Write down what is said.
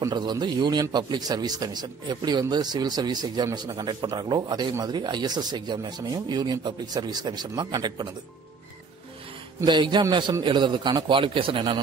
பண்ணுறது வந்து union public service commission. எப்படி வந்து சிவில் சர்வீஸ் எக்ஸாமினேஷனை கண்டக்ட் பண்ணுறாங்களோ அதே மாதிரி ISS எக்ஸாமினேஷனையும் union public service commission தான் கண்டக்ட் பண்ணுது. இந்த எக்ஸாமினேஷன் எழுதுறதுக்கான குவாலிஃபிகேஷன் என்னென்னு.